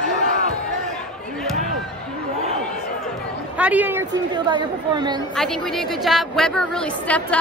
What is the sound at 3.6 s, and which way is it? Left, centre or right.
Speech, centre.